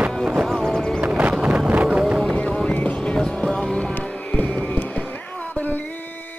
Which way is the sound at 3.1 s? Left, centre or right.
Centre.